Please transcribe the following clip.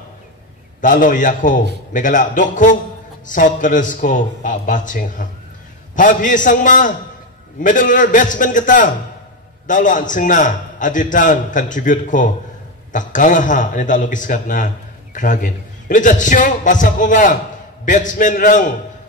Da·alo iako Meghalaya a·dokko, South Garo Hills-ko a·bachengaha. Pa P A Sangma, middle order batsman gita da·alo an·chingna aditan contribute-ko dakangaha ine da·alo gisik ra·na kragen. Uni jatchio basakoba batsman-rang.